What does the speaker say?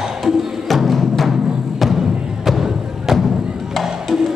(no speech)